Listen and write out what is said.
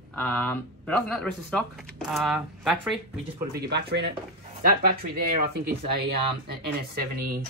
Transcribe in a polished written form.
But other than that, the rest of the stock. Battery, we just put a bigger battery in it. That battery there, I think, is an NS70.